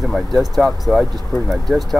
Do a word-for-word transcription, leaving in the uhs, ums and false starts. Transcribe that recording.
On my desktop, so I just put it in my desktop.